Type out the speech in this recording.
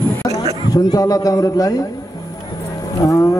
सञ्चालक कामरेडलाई।